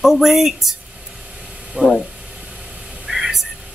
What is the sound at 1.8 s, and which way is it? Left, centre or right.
Speech, right.